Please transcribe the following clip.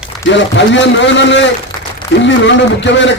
ఇలా 15 రోజులనే ఇన్ని రెండు ముఖ్యమైన.